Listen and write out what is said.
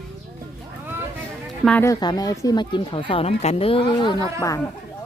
มาเด้อค่ะแม่ FC มากินข้าวเช้านำกันเด้อยกบ้าน